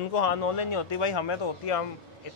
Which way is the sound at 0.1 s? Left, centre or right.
Left.